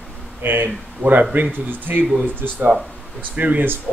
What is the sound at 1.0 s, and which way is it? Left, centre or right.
Speech, right.